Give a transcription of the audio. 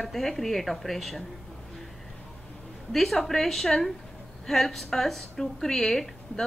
करते हैं create operation. This operation helps us to create the